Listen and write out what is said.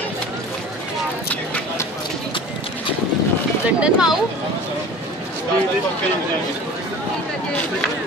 લંડનમાં આવું.